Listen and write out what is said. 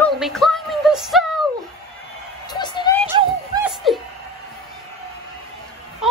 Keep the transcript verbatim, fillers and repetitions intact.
I'll be climbing the cell! Twisted Angel, missed it!